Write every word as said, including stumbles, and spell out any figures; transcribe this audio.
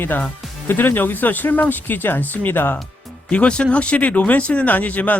그들은 여기서 실망시키지 않습니다. 이것은 확실히 로맨스는 아니지만.